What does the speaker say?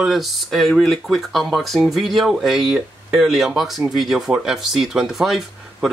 This is a really quick unboxing video, a early unboxing video for FC25 for the